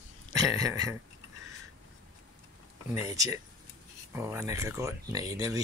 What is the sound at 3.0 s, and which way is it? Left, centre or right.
Speech, centre.